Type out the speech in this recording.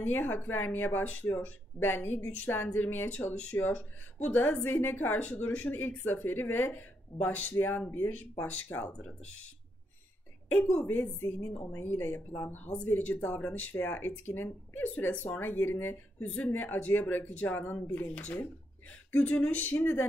Benliğe hak vermeye başlıyor. Benliği güçlendirmeye çalışıyor. Bu da zihne karşı duruşun ilk zaferi ve başlayan bir başkaldırıdır. Ego ve zihnin onayıyla yapılan haz verici davranış veya etkinin bir süre sonra yerini hüzün ve acıya bırakacağının bilinci, gücünü şimdiden